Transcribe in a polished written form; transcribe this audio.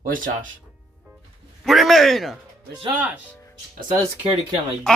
Where's Josh? What do you mean? Where's Josh? I saw the security camera.